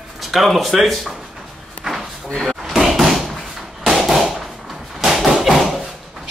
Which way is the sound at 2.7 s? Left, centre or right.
Centre.